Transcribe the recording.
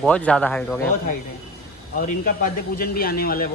बहुत ज़्यादा हाइट हो गया, बहुत हाइट है। और इनका पाद्य पूजन भी आने वाला है।